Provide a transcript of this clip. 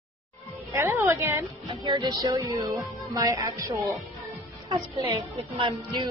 Hello again! I'm here to show you my actual cosplay with my new